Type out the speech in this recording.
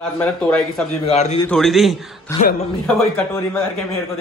रात मैंने तोराई की सब्जी बिगाड़ दी थी थोड़ी सी, तो मम्मी ने वही कटोरी में करके मेरे को।